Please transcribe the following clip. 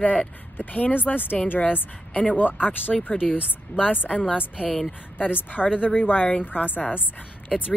It, the pain is less dangerous, and it will actually produce less and less pain. That is part of the rewiring process. It's